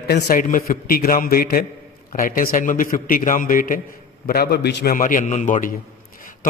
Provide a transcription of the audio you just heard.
Hand side में 50 gram weight है, right hand side में भी 50 ग्राम वेट है, बराबर बीच में हमारी अननोन बॉडी है। तो।